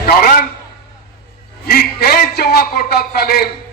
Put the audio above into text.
कारण ही केस जेव्हा कोर्टात चालेल.